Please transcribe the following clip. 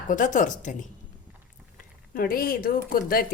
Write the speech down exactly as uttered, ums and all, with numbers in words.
ಹಾಕೋದ ತೋರಿಸ್ತೇನೆ ನೋಡಿ. ಇದು ಕುದ್ದೈತಿ.